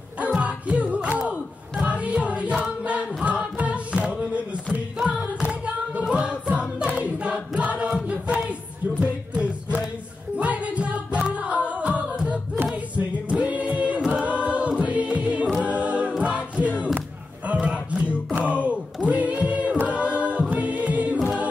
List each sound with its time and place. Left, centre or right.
0.2 s music: right
2.8 s choir: right
3.3 s music: right
4.9 s music: centre
6.0 s choir: centre
7.9 s music: right
12.9 s choir: right
17.5 s a sound: right
18.4 s music: right
19.9 s a capella: right
20.4 s music: right